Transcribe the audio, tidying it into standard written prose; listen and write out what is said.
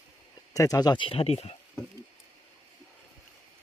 再找找其他地方。